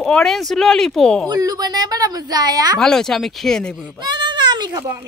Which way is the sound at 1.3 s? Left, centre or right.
Right.